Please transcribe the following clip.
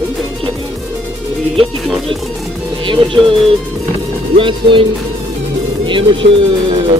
Are we going to check out? The Jiu-Jitsu tournament, the amateur wrestling, amateur.